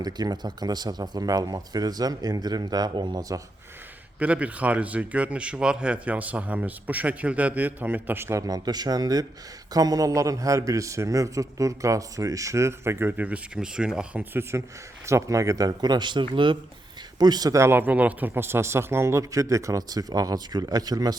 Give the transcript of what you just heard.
Qiymət haqqında sizə ətraflı məlumat verəcəm. Endirim də olunacaq. Belə bir xarici görünüşü var. Həyətyanı sahəmiz bu şəkildədir. Tamit daşlarla döşənilib. Kommunalların hər birisi mövcuddur. Qaz, su, işıq və gördüyünüz kimi suyun axıntısı üçün trapına qədər quraşdırılıb. Bu hissədə əlavə olaraq torpaq sahəsi saxlanılıb ki, dekorativ ağac gül əkilməsi.